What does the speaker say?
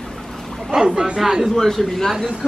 Oh my God, this water should be not this cold.